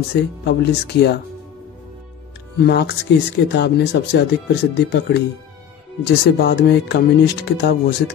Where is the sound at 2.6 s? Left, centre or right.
Left.